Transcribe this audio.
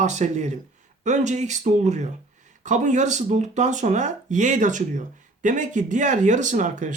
Parselleyelim. Önce X dolduruyor. Kabın yarısı dolduktan sonra Y de açılıyor. Demek ki diğer yarısını arkadaşlar.